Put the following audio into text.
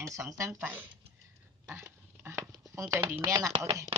爽身粉，啊，放在裏面啦，OK。